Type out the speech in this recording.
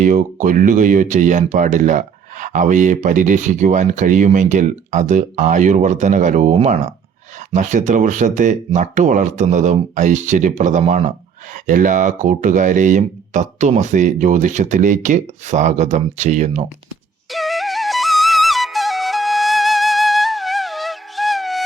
കൊല്ലുകയോ ചെയ്യാൻ പാടില്ല. അവയെ പരിരക്ഷിക്കുവാൻ കഴിയുമെങ്കിൽ അത് ആയുർവർദ്ധനകരവുമാണ്. നക്ഷത്രവൃക്ഷത്തെ നട്ടുവളർത്തുന്നതും ഐശ്വര്യപ്രദമാണ്. എല്ലാ കൂട്ടുകാരെയും തത്വമസി ജ്യോതിഷത്തിലേക്ക് സ്വാഗതം ചെയ്യുന്നു.